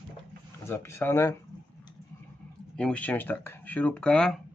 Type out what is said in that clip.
Zapisane. I musicie mieć tak, śrubka.